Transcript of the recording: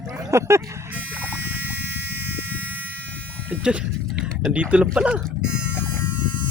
Andiyan. Nandito lang pala.